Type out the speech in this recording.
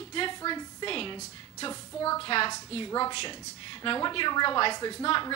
Different things to forecast eruptions. And I want you to realize there's not really